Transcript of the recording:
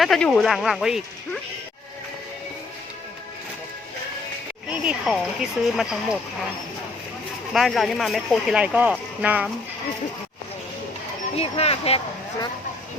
น่าจะอยู่หลังๆไว้อีก นี่ที่ของที่ซื้อมาทั้งหมดค่ะ บ้านเรานี่มาแมคโครทีไรก็น้ำ 25 แพ็คนะ